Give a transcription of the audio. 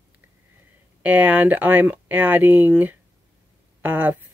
And I'm adding